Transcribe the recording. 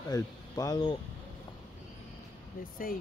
El palo de ceiba.